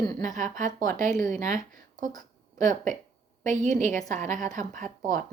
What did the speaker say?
นะคะพาสปอร์ตได้เลยนะ ก็ ไปยื่นเอกสารนะคะทำพาสปอร์ต